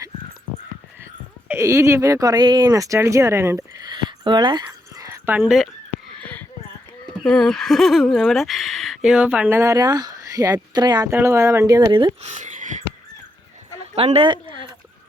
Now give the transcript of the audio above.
ഈ ജീപ്പിന് കുറേ നൊസ്റ്റാൾജിയ പറയാനുണ്ട്. അതുപോലെ പണ്ട് നമ്മുടെ അയ്യോ പണ്ടെന്ന് പറഞ്ഞാൽ എത്ര യാത്രകൾ പോയ വണ്ടിയാണെന്നറിയത് പണ്ട്.